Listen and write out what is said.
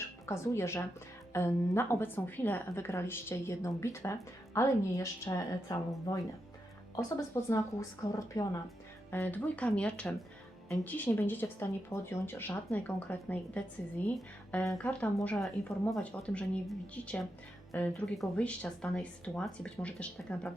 Pokazuje, że na obecną chwilę wygraliście jedną bitwę, ale nie jeszcze całą wojnę. Osoby spod znaku Skorpiona. Dwójka mieczy. Dziś nie będziecie w stanie podjąć żadnej konkretnej decyzji. Karta może informować o tym, że nie widzicie drugiego wyjścia z danej sytuacji, być może też tak naprawdę.